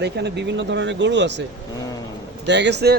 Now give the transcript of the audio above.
এখানে বিভিন্ন ধরনের গরু আছে, দেখা গেছে।